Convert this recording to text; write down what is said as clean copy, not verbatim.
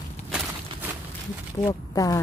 เห็ดปวกตา